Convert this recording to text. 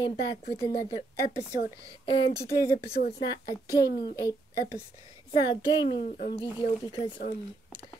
I'm back with another episode, and today's episode is not a gaming episode. It's not a gaming video because.